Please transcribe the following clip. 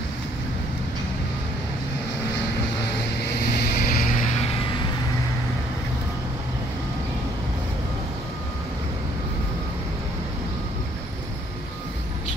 (no speech)